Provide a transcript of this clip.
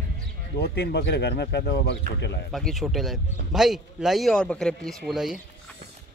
दो तीन बकरे घर में पैदा हुआ, बाकी छोटे लाए। बाकी छोटे लाए। भाई लाइए और बकरे प्लीज़, वो लाइए।